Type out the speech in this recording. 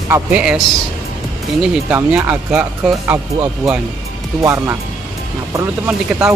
ABS ini hitamnya agak keabu-abuan, itu warna. Nah, perlu teman diketahui.